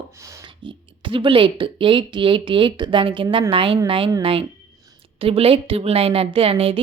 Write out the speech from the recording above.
888 888, దాని కింద 999, 888 999 అనేది.